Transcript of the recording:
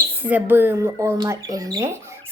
Size bağımlı olmak yerine.